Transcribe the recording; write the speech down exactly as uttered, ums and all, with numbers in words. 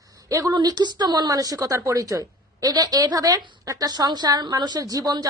এগুলো নিকৃষ্ট মন মানসিকতার পরিচয়। এটা এইভাবে একটা সংসার, মানুষের জীবন।